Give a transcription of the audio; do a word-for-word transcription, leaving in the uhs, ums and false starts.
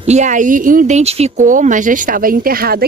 E aí identificou, mas já estava enterrada.